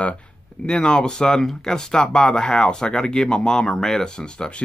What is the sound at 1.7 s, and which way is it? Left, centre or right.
Speech, centre.